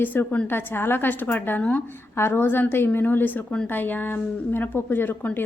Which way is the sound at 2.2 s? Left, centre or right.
Left.